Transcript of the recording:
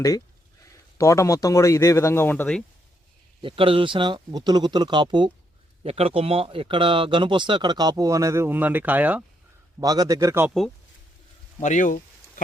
తోట మొత్తం కూడా ఇదే విధంగా ఉంటుంది. ఎక్కడ చూసినా గుత్తులు గుత్తులు కాపు, ఎక్కడ కొమ్మ ఎక్కడ గనుపు వస్తే అక్కడ కాపు అనేది ఉందండి. కాయ బాగా దగ్గర కాపు మరియు.